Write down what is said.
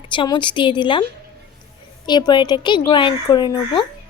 চামচ দিয়ে দিলাম। এরপর এটাকে গ্রাইন্ড করে নেব।